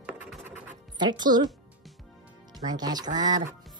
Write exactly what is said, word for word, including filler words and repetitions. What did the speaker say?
thirteen. Come on, Cash Club.